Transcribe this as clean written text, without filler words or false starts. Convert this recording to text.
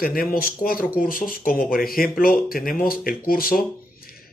Tenemos cuatro cursos, como por ejemplo tenemos el curso